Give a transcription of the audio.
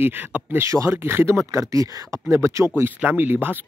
अपने शौहर की खिदमत करती, अपने बच्चों को इस्लामी लिबास।